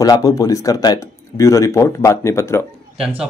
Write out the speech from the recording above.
Kolhapur police करतायत. Bureau report, बातमीपत्र. त्यांचा.